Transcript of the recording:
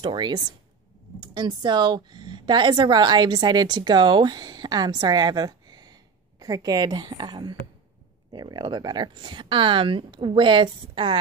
Stories. And so that is a route I've decided to go. Sorry, I have a crooked, there we go, a little bit better. With